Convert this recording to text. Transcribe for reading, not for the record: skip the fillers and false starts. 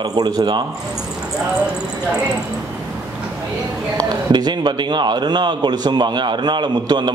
கொலுசு தான். டிசைன் பார்த்தீங்கன்னா அருணா கொலுசும்பாங்க. அருணால முத்து வந்த.